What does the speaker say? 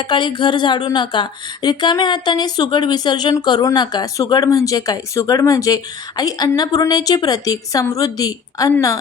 संध्याकाळी घर झाडू नका. रिकाम्या हाताने सुगड विसर्जन करू नका. सुगड म्हणजे काय? सुगड म्हणजे आई अन्नपूर्णेचे प्रतीक, समृद्धी, अन्न.